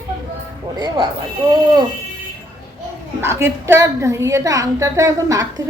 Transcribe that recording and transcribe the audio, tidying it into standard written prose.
ওরে বাবা গো, নাকেরটা ইয়েটা আংটাটা একদম নাক থেকে।